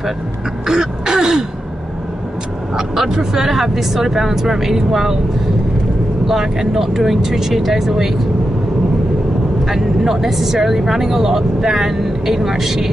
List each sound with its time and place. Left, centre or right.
0.7 s throat clearing: centre
2.7 s speech: centre
6.2 s speech: centre
9.7 s speech: centre